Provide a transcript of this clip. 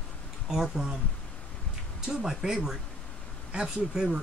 are from two of my favorite, absolute favorite